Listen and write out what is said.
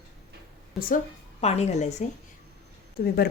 थोडंसं पाणी घालायचं आहे. तुम्ही.